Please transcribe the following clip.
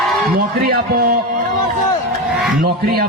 નોકરી આપો, નોકરી.